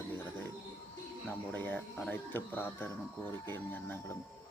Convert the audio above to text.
நம்முடைய அனைத்து பிரார்த்தனைகளும் கோரிக்கையும் எண்ணங்களும்.